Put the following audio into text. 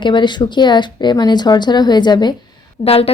একেবারে শুকিয়ে আসবে, মানে ঝরঝরা হয়ে যাবে। ডালটা।